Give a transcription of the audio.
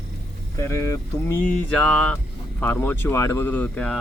तर तुम्ही ज्या फार्म हाऊसची वाट बघत होत्या.